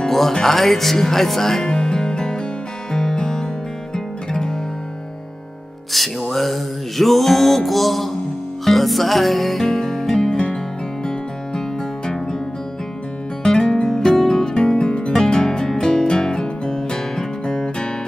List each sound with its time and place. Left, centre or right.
0.3 s speech: centre
1.6 s music: left
5.9 s music: centre
10.3 s music: left
13.6 s music: left
15.3 s music: left